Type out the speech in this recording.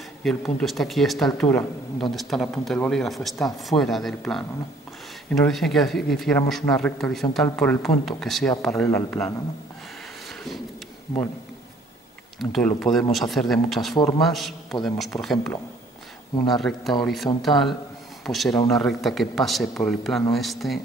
Y el punto está aquí a esta altura, donde está la punta del bolígrafo, está fuera del plano, ¿no? Y nos dicen que hiciéramos una recta horizontal por el punto que sea paralela al plano, ¿no? Bueno, entonces lo podemos hacer de muchas formas. Podemos, por ejemplo, una recta horizontal, pues será una recta que pase por el plano este.